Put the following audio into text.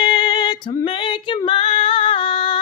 To make you mine.